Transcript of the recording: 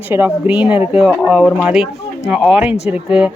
Shade of green இருக்குது, ஒரு மாதிரி ஆரஞ்சு இருக்குது.